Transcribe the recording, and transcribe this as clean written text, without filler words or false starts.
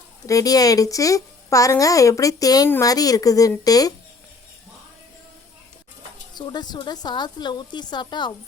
Ready ஆயிடுச்சு. பாருங்கள் எப்படி தேன் மாதிரி இருக்குதுன்ட்டு. சுட சுட சாதத்தில் ஊற்றி சாப்பிட்டா.